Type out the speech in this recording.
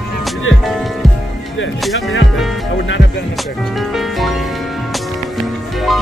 You did. You did. She helped me out, man. I would not have gotten up there.